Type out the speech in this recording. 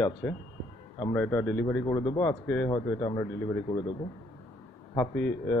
আছে, আমরা এটা ডেলিভারি করে দেবো আজকে, হয়তো এটা আমরা ডেলিভারি করে দেবো। হাতি।